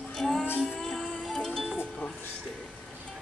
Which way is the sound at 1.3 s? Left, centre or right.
Centre.